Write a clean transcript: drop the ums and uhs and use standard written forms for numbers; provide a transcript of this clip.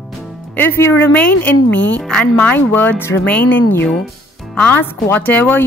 If you remain in me and my words remain in you, ask whatever